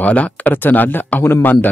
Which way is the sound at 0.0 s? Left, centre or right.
Left.